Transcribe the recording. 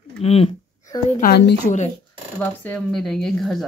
आदमी चोर है। तो आपसे हम मिलेंगे घर।